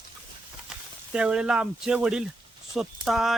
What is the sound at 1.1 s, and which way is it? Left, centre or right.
Speech, centre.